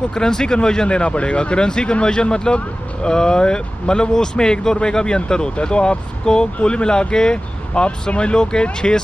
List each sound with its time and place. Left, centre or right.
0.1 s speech: centre